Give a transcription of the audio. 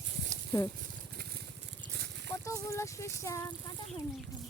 কতগুলো সরিষা কাটা হয়নি এখনো।